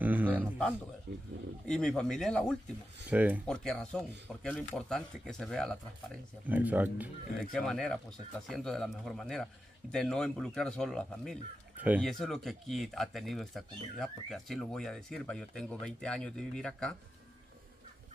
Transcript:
Estoy anotando, ¿verdad? Y mi familia es la última. Sí. ¿Por qué razón? Porque es lo importante que se vea la transparencia. Exacto. Y de qué manera, pues se está haciendo de la mejor manera, de no involucrar solo a la familia. Sí. Y eso es lo que aquí ha tenido esta comunidad, porque así lo voy a decir, ¿va? Yo tengo 20 años de vivir acá.